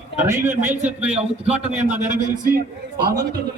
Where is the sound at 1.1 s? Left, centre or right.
Right.